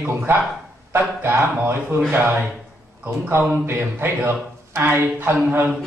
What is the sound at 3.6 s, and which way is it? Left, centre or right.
A woman's voice, right.